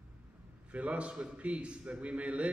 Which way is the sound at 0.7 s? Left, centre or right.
Right.